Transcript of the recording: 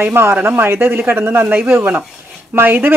മാറണം. മൈദ ഇതിൽ കിടന്ന് നന്നായി വേവണം. മൈദ.